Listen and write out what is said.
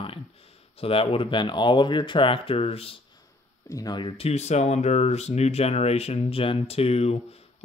So that would have been all of your tractors, you know, your two cylinders, new generation, Gen 2.